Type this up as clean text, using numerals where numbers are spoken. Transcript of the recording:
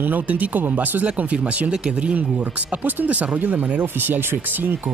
Un auténtico bombazo es la confirmación de que DreamWorks ha puesto en desarrollo de manera oficial Shrek 5.